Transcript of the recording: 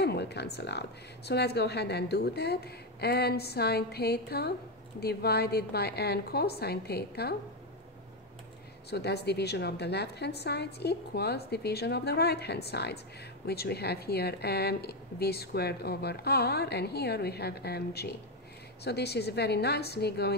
M will cancel out. So let's go ahead and do that. N sine theta divided by n cosine theta. So that's division of the left-hand sides equals division of the right-hand sides, which we have here m v squared over r, and here we have mg. So this is very nicely going